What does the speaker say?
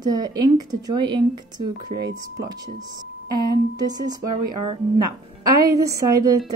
The ink, the Joy ink, to create splotches. And this is where we are now. I decided